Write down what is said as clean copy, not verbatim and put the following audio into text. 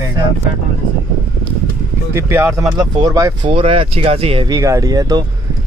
कितनी प्यार से, मतलब 4x4 है, अच्छी खासी हैवी गाड़ी है। तो।